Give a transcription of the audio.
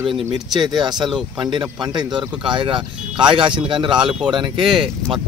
మిర్చి అయితే అసలు పండిన పంట ఇంతవరకు కాయ కాసింది కానీ రాలిపోవడానికి మొత్తం.